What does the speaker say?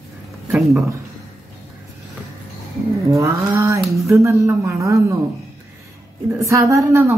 കണ്ടോ, വാ, എന്ത് നല്ല മണമെന്നോ. ഇത് സാധാരണ.